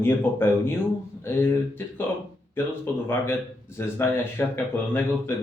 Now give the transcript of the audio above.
Nie popełnił, tylko biorąc pod uwagę zeznania świadka koronnego, którego